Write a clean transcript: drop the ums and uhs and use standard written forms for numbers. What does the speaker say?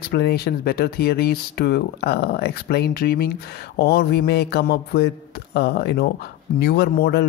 Explanations, better theories to explain dreaming, or we may come up with newer model.